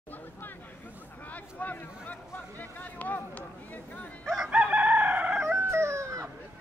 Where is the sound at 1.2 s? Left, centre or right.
Left.